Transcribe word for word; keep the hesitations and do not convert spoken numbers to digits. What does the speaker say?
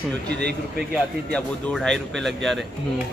जो चीज़ एक रुपए की आती थी, अब वो दो ढाई रुपए लग जा रहे।